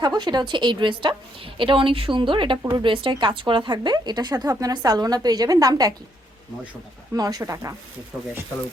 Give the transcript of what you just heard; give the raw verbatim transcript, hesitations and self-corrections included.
দেখাবো সেটা হচ্ছে এই ড্রেসটা। এটা অনেক সুন্দর, এটা পুরো ড্রেসটাই কাজ করা থাকবে। এটার সাথে আপনারা সালোয়ার পেয়ে যাবেন। দামটা কি? নয়শো টাকা। নয়শো টাকা। একটা অ্যাশ কালার।